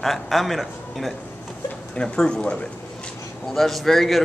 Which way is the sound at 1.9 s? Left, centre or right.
Centre.